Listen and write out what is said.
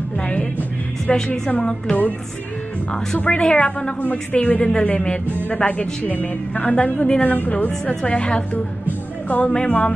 Light, especially sa mga clothes. Super nahirapan ako magstay within the limit, the baggage limit. Ang dami kong dinalang clothes. That's why I have to call my mom.